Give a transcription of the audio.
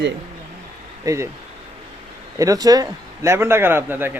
এই যে এটা হচ্ছে ল্যাভেন্ডার কালার আপনার দেখেন।